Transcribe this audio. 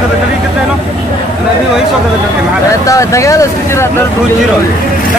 Dagaal isku jira dhar ku jiro.